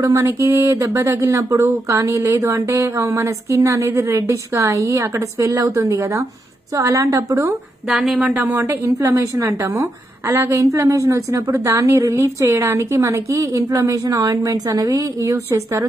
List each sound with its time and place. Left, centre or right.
0.0 s speech: right
7.9 s speech: centre
8.6 s speech: right
9.7 s a woman's voice: right
10.3 s speech: right